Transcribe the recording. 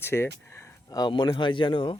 মনে হয় যেন।